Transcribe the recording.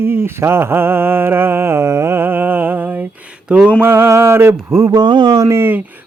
সাহারায়, তোমার ভুবনে।